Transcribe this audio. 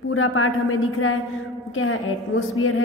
पूरा पार्ट हमें दिख रहा है वो क्या है, एटमॉस्फेयर है।